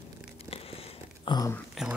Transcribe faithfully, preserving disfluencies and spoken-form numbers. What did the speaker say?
Um, and what